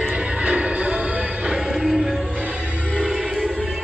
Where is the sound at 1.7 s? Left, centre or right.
Centre.